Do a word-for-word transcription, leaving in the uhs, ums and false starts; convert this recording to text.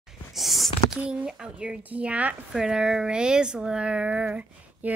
Sticking out your gat for the Rizzler.